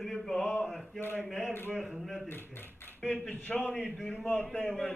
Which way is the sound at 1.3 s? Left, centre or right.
Centre.